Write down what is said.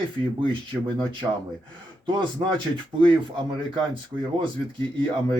Ближчими ночами, то значить, вплив американської розвідки і американської.